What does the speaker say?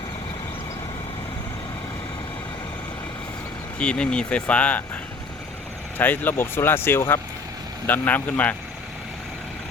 ที่ไม่มีไฟฟ้า ใช้ระบบโซลาร์เซลล์ครับ ดันน้ำขึ้นมา